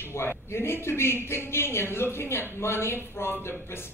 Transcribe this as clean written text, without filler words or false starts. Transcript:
Way. You need to be thinking and looking at money from the perspective.